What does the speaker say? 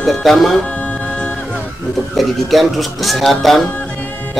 Pertama untuk pendidikan, terus kesehatan.